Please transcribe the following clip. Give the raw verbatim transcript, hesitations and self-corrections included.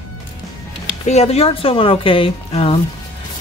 But yeah, the yard sale went okay. Um,